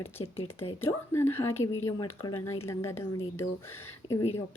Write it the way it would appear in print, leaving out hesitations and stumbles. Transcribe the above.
ಮಡಚಿ ಎತ್ತಿಡ್ತಾಯಿದ್ರು. ನಾನು ಹಾಗೆ ವೀಡಿಯೋ ಮಾಡ್ಕೊಳ್ಳೋಣ, ಈ ಲಂಗ ದಾವಣಿದು ವೀಡಿಯೋ.